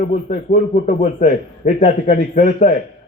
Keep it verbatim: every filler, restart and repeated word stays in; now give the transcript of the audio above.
बोलतंय, कोण खोटं बोलतंय हे त्या ठिकाणी कळतंय.